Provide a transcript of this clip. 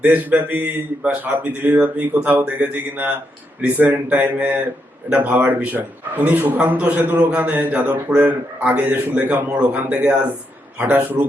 দেশব্যাপী বা সারা পৃথিবীব্যাপী কোথাও দেখেছি কিনা রিসেন্ট টাইমে, এটা ভাবার বিষয়। উনি সুকান্ত সেতুর ওখানে যাদবপুরের আগে যে সুলেখা মোড়, ওখান থেকে আজ হাঁটা শুরু।